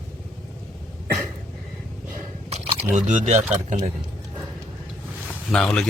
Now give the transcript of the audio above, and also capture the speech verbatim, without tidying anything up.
মধু দেওয়া তার কেন? না হলে।